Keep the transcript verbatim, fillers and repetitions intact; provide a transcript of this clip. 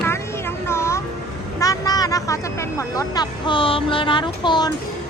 นะนี่น้องๆ ด้านหน้านะคะ จะเป็นเหมือนรถดับเพลิงเลยนะทุกคน